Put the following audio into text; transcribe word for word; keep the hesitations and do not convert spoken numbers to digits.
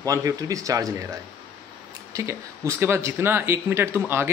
One fifty rupees charge ले रहा है, ठीक है। उसके बाद जितना एक मीटर तुम आगे।